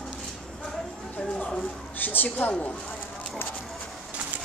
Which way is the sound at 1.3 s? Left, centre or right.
Centre.